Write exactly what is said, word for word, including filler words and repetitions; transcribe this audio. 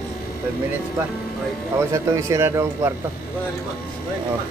Five minutes pa. Ako sa itong isirado ang kwarto. Lima, lima. Oh.